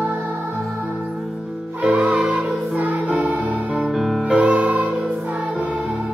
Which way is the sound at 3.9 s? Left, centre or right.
Centre.